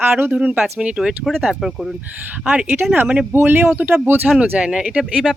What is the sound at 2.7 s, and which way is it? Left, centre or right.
Speech, right.